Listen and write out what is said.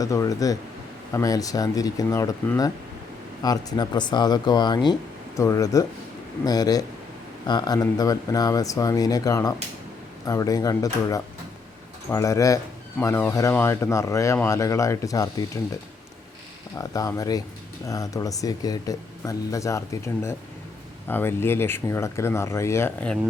തൊഴുത് ആ മേൽശാന്തി ഇരിക്കുന്നിടത്തുനിന്ന് അർച്ചന പ്രസാദമൊക്കെ വാങ്ങി തൊഴുത് നേരെ അനന്തപത്മനാഭസ്വാമീനെ കാണാം. അവിടെയും കണ്ട് തൊഴാം. വളരെ മനോഹരമായിട്ട് നിറയെ മാലകളായിട്ട് ചാർത്തിയിട്ടുണ്ട്. താമരയും തുളസിയൊക്കെ ആയിട്ട് നല്ല ചാർത്തിയിട്ടുണ്ട്. ആ വലിയ ലക്ഷ്മി വിളക്കിൽ നിറയെ എണ്ണ.